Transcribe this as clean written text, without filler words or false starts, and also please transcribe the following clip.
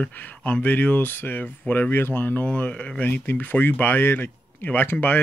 On videos, if whatever you guys want to know, if anything before you buy it, like if I can buy it.